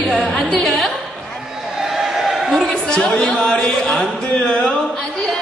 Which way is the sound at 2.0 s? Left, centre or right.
Centre.